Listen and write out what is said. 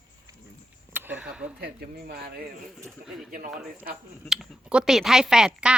คนขับรถแทบจะไม่มาเลยอยากจะนอนเลยครับ กุฏิไทยแฝด9